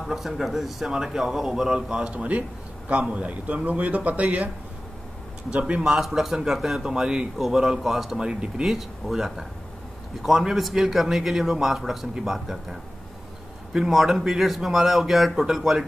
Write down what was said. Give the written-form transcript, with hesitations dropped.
Production करते हैं, जिससे हमारा क्या होगा, ओवरऑल कॉस्ट हमारी कम हो जाएगी। तो हम लोगों को ये तो पता ही है, जब भी मास प्रोडक्शन करते हैं तो हमारी ओवरऑल कॉस्ट हमारी डिक्रीज हो जाता है। Economy of scale करने के लिए हम लोग मास प्रोडक्शन की बात करते हैं। फिर मॉडर्न पीरियड्स में हमारा हो गया टोटल क्वालिटी।